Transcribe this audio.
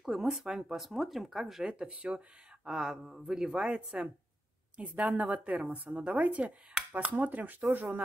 И мы с вами посмотрим, как же это все выливается из данного термоса. Но давайте посмотрим, что же у нас.